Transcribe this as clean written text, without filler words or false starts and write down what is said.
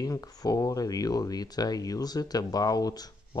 For review of it. I use it about